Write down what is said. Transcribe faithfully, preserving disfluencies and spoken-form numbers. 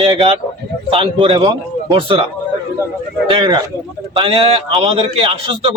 ঘাট, চাঁদপুর এবং বরসরা টেকেরঘাট, তাই নিয়ে আমাদেরকে আশ্বস্ত।